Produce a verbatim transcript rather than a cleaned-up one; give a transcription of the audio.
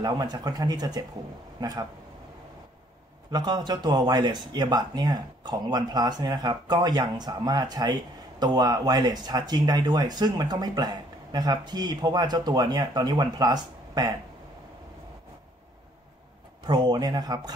แล้วมันจะค่อนข้างที่จะเจ็บหูนะครับ แล้วก็เจ้าตัว wireless earbud เนี่ยของ OnePlus เนี่ยนะครับ ก็ยังสามารถใช้ตัว wireless charging ได้ด้วย ซึ่งมันก็ไม่แปลกนะครับ ที่เพราะว่าเจ้าตัวเนี่ยตอนนี้ OnePlus แปด Pro เนี่ยนะครับ